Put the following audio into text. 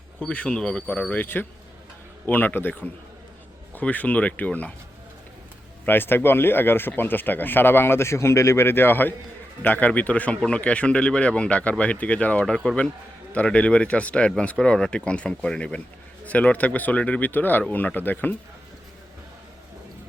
খুবই সুন্দরভাবে করা রয়েছে। ওড়নাটা দেখুন, খুবই সুন্দর একটি ওড়না। প্রাইস থাকবে অনলি 1150 টাকা। সারা বাংলাদেশে হোম ডেলিভারি দেওয়া হয়। ঢাকার ভিতরে সম্পূর্ণ cash on delivery এবং ঢাকার বাহির থেকে যারা অর্ডার করবেন তারা ডেলিভারি চার্জটা অ্যাডভান্স করে অর্ডারটি কনফার্ম করে নেবেন। সেলোয়ার থাকবে সলিডের ভিতরে। আর ওড়নাটা দেখুন।